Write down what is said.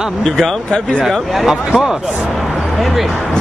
You have gum? Can I have a piece of gum? Of course. Henry.